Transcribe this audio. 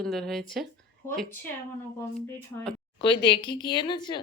সুন্দর হয়েছে। হচ্ছে, এখনো কমপ্লিট হয়। কই দেখি কি এনেছো।